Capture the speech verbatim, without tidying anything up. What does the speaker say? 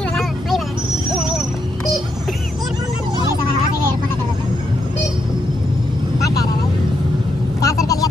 चार सौ रुपया लिया।